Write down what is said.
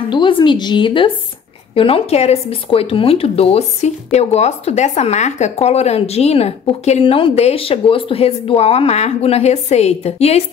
Duas medidas. Eu não quero esse biscoito muito doce. Eu gosto dessa marca Colorandina porque ele não deixa gosto residual amargo na receita. E a